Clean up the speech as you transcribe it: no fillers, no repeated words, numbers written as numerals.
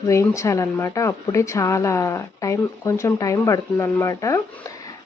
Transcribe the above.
వేయించాలన్నమాట. అప్పుడే చాలా టైం, కొంచెం టైం పడుతుందన్నమాట.